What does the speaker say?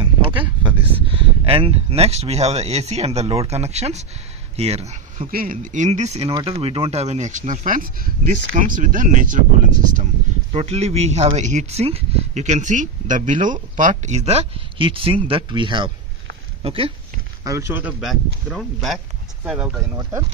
Okay, for this. And next we have the AC and the load connections here. Okay, in this inverter we don't have any external fans. This comes with the natural cooling system. Totally we have a heat sink. You can see the below part is the heat sink that we have. Okay, I will show the back side of the inverter.